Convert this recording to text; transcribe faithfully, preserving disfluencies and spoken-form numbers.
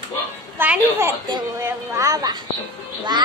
पानी भरते हुए, वाह वाह वाह।